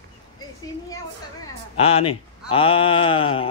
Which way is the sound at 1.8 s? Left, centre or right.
Centre.